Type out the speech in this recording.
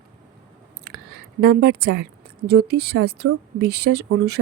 Number 4, জ্যোতিষশাস্ত্র বিশ্বাস অনুসারে।